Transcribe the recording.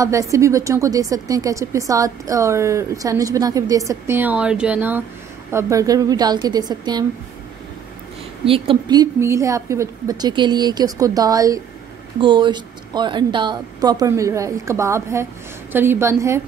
आप वैसे भी बच्चों को दे सकते हैं केचप के साथ, और सैंडविच बना के भी दे सकते हैं, और जो है ना बर्गर में भी डाल के दे सकते हैं। ये कंप्लीट मील है आपके बच्चे के लिए कि उसको दाल, गोश्त और अंडा प्रॉपर मिल रहा है। ये कबाब है, सॉरी ये बन है।